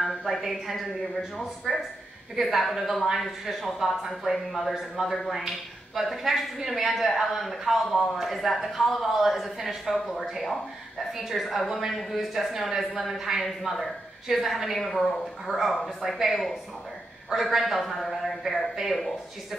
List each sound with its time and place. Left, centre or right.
0.0 s a sound: centre
0.5 s a woman's voice: centre
14.8 s a woman's voice: centre